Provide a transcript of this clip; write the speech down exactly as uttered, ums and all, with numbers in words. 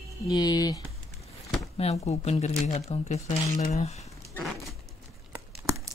ये मैं आपको ओपन करके दिखाता हूँ कैसा अंदर है।